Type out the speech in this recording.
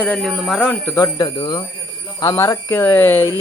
ಒಂದು ಮರ ಉಂಟು ದೊಡ್ಡದು. ಆ ಮರಕ್ಕೆ ಇಲ್ಲಿ.